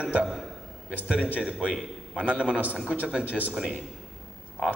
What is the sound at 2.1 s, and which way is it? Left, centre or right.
Speech, right.